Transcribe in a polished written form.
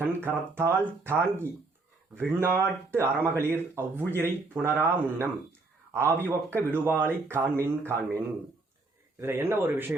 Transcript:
தன் கரத்தால் தாங்கி விண்ணாட்டு அறமகளிர் அவ்வுயிரை புணரா முன்னம் ஆவி ஒக்க விடுவாளை காண்மின் காண்மின். இதில் என்ன ஒரு விஷயம்?